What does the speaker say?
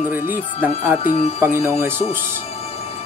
Relief ng ating Panginoong Hesus.